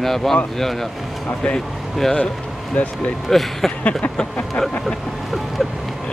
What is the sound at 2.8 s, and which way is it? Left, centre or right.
Speech, left.